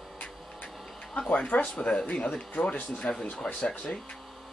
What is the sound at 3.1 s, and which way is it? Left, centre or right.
Speech, left.